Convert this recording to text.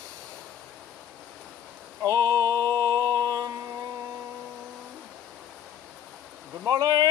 Om. Good morning.